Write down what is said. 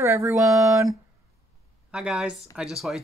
Everyone! Hi guys, I just wanted